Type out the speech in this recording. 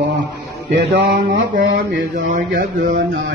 དེ་དག་བསྔགས་པ་མི་བཟང་རྒྱ་མཚོ་ན།